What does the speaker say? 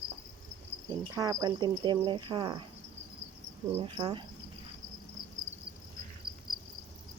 เห็นภาพกันเต็มๆเลยค่ะ นี่นะคะ